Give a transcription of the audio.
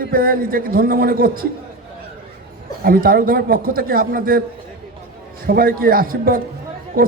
পেয়ে নিজেকে ধন্য মনে করছি। আমি তারকধামের পক্ষ থেকে আপনাদের সবাইকে আশীর্বাদ।